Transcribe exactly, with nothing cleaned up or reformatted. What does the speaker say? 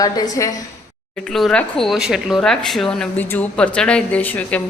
કાઢે છે. એટલું રાખવું હશે એટલું રાખશું અને બીજું ઉપર ચડાવી દઈશું કે.